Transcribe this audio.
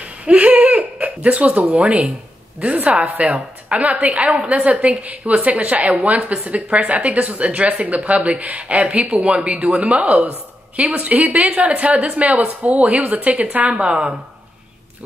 This was the warning. This is how I felt. I don't necessarily think he was taking a shot at one specific person. I think this was addressing the public and people want to be doing the most. He been trying to tell this man was full. He was a ticking time bomb.